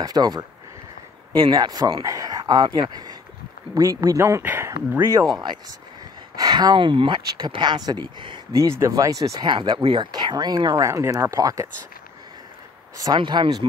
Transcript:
Left over in that phone. We don't realize how much capacity these devices have that we are carrying around in our pockets. Sometimes